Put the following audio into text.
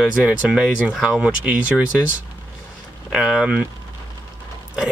Goes in, it's amazing how much easier it is. And